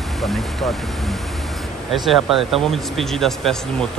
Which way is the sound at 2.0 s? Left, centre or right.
Centre.